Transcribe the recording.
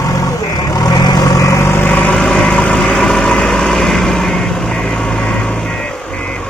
(no speech)